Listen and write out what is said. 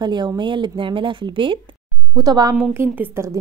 اليومية اللي بنعملها في البيت. وطبعا ممكن تستخدمي.